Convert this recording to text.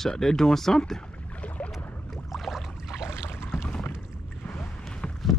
Out there doing something.